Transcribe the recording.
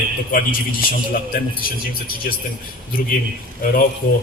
Dokładnie 90 lat temu, w 1932 roku.